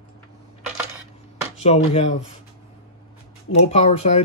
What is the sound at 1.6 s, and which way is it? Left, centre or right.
Speech, centre.